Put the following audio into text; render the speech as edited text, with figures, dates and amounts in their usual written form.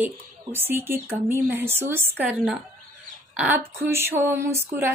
उसी की कमी महसूस करना। आप खुश हो, मुस्कुरा।